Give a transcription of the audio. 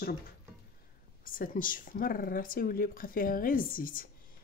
تشرب، خصها تنشف مرة حتى يولي يبقى فيها غير الزيت.